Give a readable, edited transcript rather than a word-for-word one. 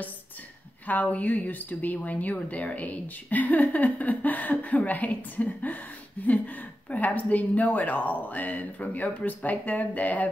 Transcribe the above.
Just how you used to be when you were their age, right? Perhaps they know it all, and from your perspective, they have